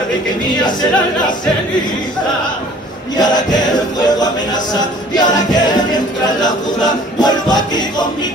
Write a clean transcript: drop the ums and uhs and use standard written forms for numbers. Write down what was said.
De que mía será la ceniza. Y ahora que el fuego amenaza, y ahora que me entra la duda, vuelvo aquí con mi